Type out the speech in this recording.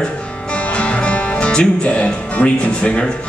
Doodad reconfigured.